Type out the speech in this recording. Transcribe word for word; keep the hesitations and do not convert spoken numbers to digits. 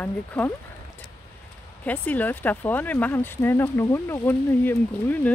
Angekommen. Cassie läuft da vorne. Wir machen schnell noch eine Hunderunde hier im Grünen.